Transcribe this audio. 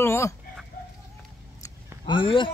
Mo. Ngư.